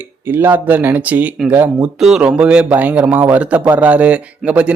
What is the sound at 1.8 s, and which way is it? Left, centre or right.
Speech, centre.